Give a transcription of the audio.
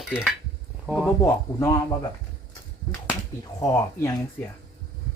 เตี๋ยก็บ่บอกกูเนาะว่าแบบ มันติดคออีหยังจังเสีย